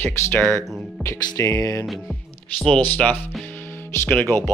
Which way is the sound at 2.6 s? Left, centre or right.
Centre.